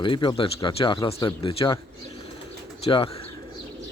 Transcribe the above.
I piąteczka, ciach, następny, ciach, ciach.